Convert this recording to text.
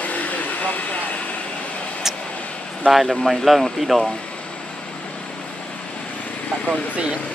ได้เลยไม่เลิกពីរដង ដាក់កូនស៊ី។